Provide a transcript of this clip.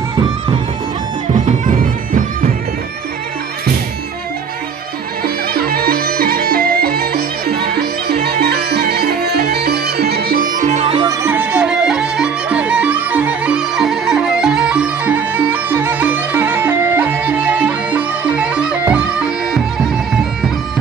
(no speech)